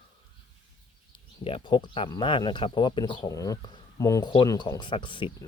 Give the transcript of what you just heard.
อย่าพกต่ำมากนะครับ เพราะว่าเป็นของมงคลของศักดิ์สิทธิ์